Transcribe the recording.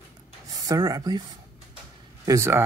Third, I believe, is